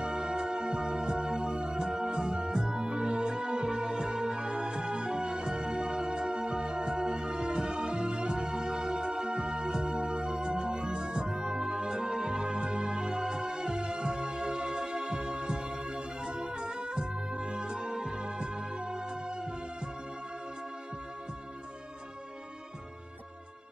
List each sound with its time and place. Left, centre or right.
0.0 s music: right